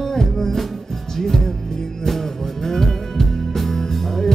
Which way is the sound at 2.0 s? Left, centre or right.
Centre.